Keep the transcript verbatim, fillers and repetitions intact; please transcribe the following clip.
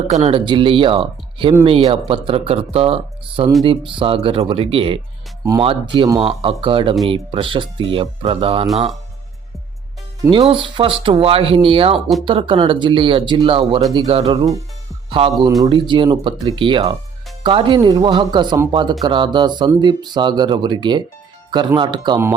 ಕನ್ನಡ ಜಿಲ್ಲೆಯ ಹೆಮ್ಮೆಯ ಪತ್ರಕರ್ತ ಸಂದೀಪ್ ಸಾಗರ್ ಅವರಿಗೆ ಮಾಧ್ಯಮ ಅಕಾಡೆಮಿ ಪ್ರಶಸ್ತಿಯ ಪ್ರದಾನ. ನ್ಯೂಸ್ ಫಸ್ಟ್ ವಾಹಿನಿಯ ಉತ್ತರ ಕನ್ನಡ ಜಿಲ್ಲೆಯ ಜಿಲ್ಲಾ ವರದಿಗಾರರು ಹಾಗೂ ನುಡಿಜೇನು ಪತ್ರಿಕೆಯ ಕಾರ್ಯನಿರ್ವಾಹಕ ಸಂಪಾದಕರಾದ ಸಂದೀಪ್ ಸಾಗರ್ ಅವರಿಗೆ ಕರ್ನಾಟಕ.